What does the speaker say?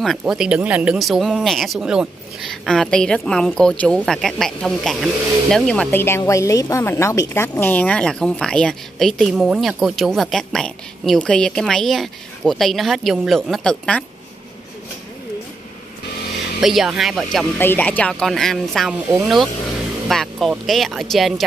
Mặt quá, Ti đứng lên đứng xuống muốn ngã xuống luôn. Ti rất mong cô chú và các bạn thông cảm. Nếu như mà Ti đang quay clip á, mà nó bị tắt ngang á, là không phải ý Ti muốn nha cô chú và các bạn. Nhiều khi cái máy á, của Ti nó hết dung lượng, nó tự tắt. Bây giờ hai vợ chồng Ti đã cho con ăn xong, uống nước và cột cái ở trên cho.